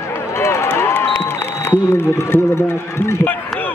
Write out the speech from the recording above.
With the quarterback keeper.